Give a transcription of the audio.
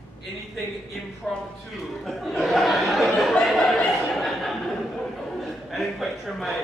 Anything impromptu. I didn't quite trim my